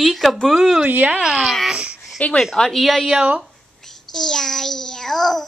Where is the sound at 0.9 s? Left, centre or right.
Right.